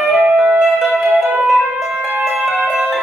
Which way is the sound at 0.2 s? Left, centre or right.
Right.